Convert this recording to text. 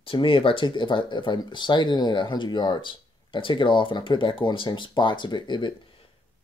To me, if I sight it in at 100 yards, I take it off and I put it back on the same spots, if it